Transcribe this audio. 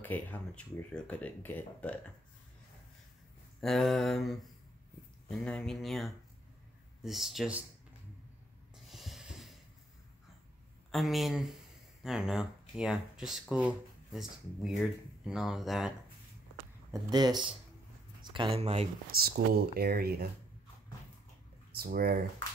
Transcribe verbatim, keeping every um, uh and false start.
Okay, how much weirder could it get, but, um, and I mean, yeah, this just, I mean, I don't know, yeah, just school is weird and all of that. But this is kind of my school area. It's where